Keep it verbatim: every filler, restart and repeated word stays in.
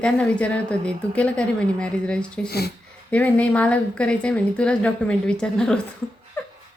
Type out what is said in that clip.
त्यांना विचारत होते, तू केलं का रे म्हणे मॅरेज रजिस्ट्रेशन? ते म्हणे नाही, मला करायचं आहे म्हणे, तुलाच डॉक्युमेंट विचारणार होतो.